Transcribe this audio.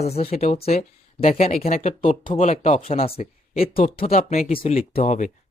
আছে, সেটা হচ্ছে দেখেন এখানে একটা তথ্য বলে একটা অপশান আছে। এই তথ্যটা আপনাকে কিছু লিখতে হবে।